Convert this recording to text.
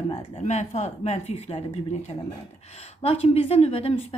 Mənfi yüklər də bir-birini itələməlidir. Lakin bizdə nüvədə müsbət